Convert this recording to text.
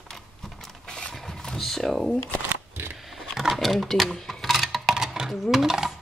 So, and the roof.